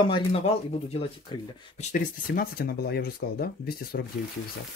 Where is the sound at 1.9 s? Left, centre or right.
Left.